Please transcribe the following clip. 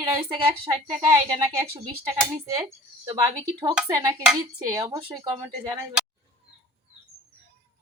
এটা হচ্ছে 160 টাকা, এটা নাকি 120 টাকা নিছে। তো ভাবি কি ঠকছে নাকি দিচ্ছে, অবশ্যই কমেন্টে জানাইবেন।